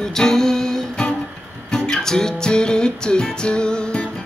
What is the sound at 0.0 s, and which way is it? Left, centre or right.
Music, centre.